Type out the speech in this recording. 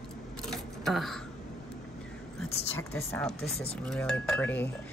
Ugh. Let's check this out. This is really pretty.